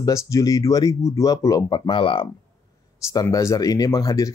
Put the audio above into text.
11 Juli 2024 malam. Stand bazar ini menghadirkan